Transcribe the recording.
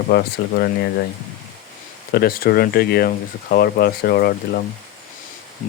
Parcel করে নিয়ে যাই। তো রেস্টুরেন্টে গিয়ে আমি কিছু খাবার পার্সেল অর্ডার দিলাম।